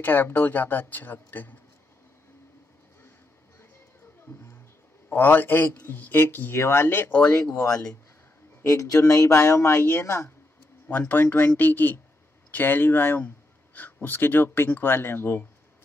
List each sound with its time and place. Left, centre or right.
0.0 s speech: left
5.1 s speech: left
8.6 s speech: left
10.9 s speech: left